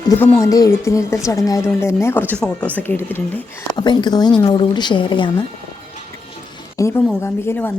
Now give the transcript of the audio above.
ഇതിപ്പോൾ മോന്റെ എഴുത്തിനിരുത്തൽ ചടങ്ങായതുകൊണ്ട് തന്നെ കുറച്ച് ഫോട്ടോസൊക്കെ എടുത്തിട്ടുണ്ട്. അപ്പോൾ എനിക്ക് തോന്നി നിങ്ങളോടുകൂടി ഷെയർ ചെയ്യാമെന്ന്. ഇനിയിപ്പോൾ മൂകാംബികയിൽ വന്ന്.